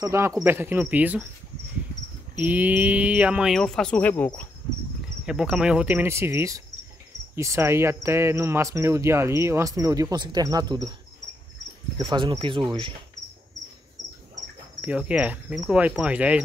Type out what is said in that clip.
Só dar uma coberta aqui no piso. E amanhã eu faço o reboco. É bom que amanhã eu vou ter menos serviço. E sair até no máximo meu dia ali. Ou antes do meu dia eu consigo terminar tudo. Eu fazendo o piso hoje. Pior que é. Mesmo que eu vá aí para umas 10,